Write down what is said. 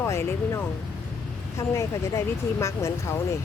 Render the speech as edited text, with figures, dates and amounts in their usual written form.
ร่อยเลยพี่น้อง ทำไงเขาจะได้วิธีหมักเหมือนเขาเนี่ย